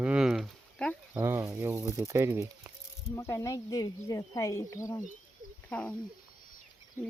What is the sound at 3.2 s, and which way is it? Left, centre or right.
Speech, centre.